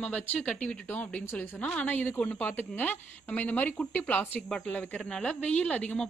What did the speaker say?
நம்ம வச்சு கட்டி விட்டுட்டோம் அப்படின்னு சொல்லி சொன்னா, ஆனா இதுக்கு ஒண்ணு பாத்துக்குங்க, நம்ம இந்த மாதிரி குட்டி பிளாஸ்டிக் பாட்டில வைக்கிறதுனால வெயில் அதிகமா.